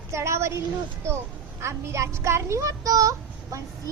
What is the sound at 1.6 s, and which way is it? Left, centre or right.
A woman's voice, right.